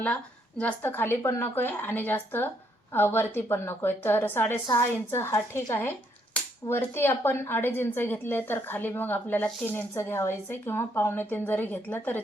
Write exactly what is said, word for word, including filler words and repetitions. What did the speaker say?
जास्त खाली पण नको आहे आणि जास्त वरती पण नको आहे. तर साडेसहा इंच हा ठीक आहे. वरती आपण अडीच इंच घेतले तर खाली मग आपल्याला तीन इंच घ्यावायचे किंवा पावणे तीन जरी घेतलं तरी.